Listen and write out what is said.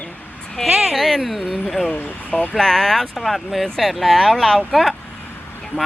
10 โอ้ครบแล้วสะบัดมือเสร็จแล้วเราก็